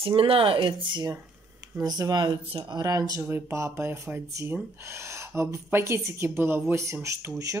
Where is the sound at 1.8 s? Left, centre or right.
Right.